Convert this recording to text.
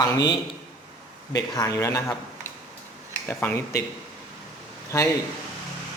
ฝั่งนี้ เบรกห่างอยู่แล้วนะครับ แต่ฝั่งนี้ติด ให้